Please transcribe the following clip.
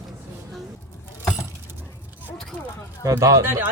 어떻게 올라가? 야, 나.